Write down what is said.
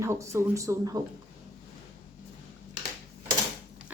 6006